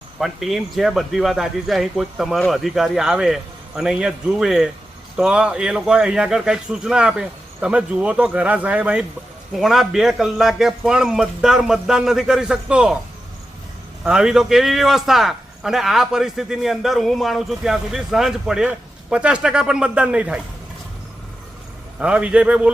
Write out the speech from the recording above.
પણ ટીમ છે, બધી વાત સાચી છે. અહીં કોઈક તમારો અધિકારી આવે અને અહીંયા જુએ તો એ લોકો અહીંયા આગળ કંઈક સૂચના આપે. તમે જુઓ તો ખરા સાહેબ, અહીં 1.75 કલાકે પણ મતદાર મતદાન નથી કરી શકતો. આવી તો કેવી વ્યવસ્થા? અને આ પરિસ્થિતિની અંદર હું માનું છું ત્યાં સુધી સાંજ પડે 50% પણ મતદાન નહીં થાય. હા, વિજયભાઈ બોલો.